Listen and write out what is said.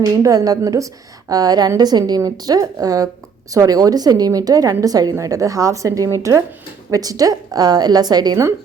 വീണ്ടും അതിനകത്തുനിന്നൊരു 2 centimetre, sorry 1 centimetre രണ്ട് സൈഡിൽ നിന്നായിട്ട്, അത് ഹാഫ് സെൻറ്റിമീറ്റർ വെച്ചിട്ട് എല്ലാ സൈഡിൽ നിന്നും.